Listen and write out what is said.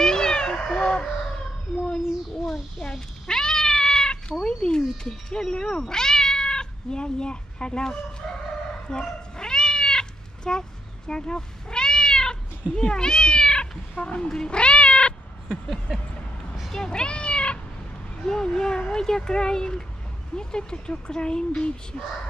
Morning, oh, yeah. Oi, beauty. Hello. Yeah, hello. Yeah. Yeah, hello. Yeah, hungry. Yeah, why you crying? Нет, это то crying baby.